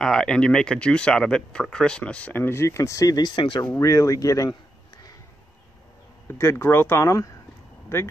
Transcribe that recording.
And you make a juice out of it for Christmas. And as you can see, these things are really getting a good growth on them. They